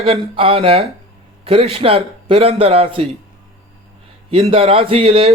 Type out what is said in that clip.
ஆன கிருஷ்ணர் பிறந்த ராசி. இந்த ராசியிலே